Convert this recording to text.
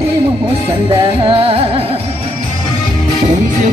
못 산다.